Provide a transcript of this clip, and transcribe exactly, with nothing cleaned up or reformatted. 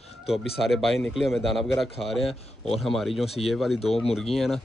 तो अभी सारे बाहर निकले हुए दाना वगैरह खा रहे हैं। और हमारी जो सी ये वाली दो मुर्गी हैं ना।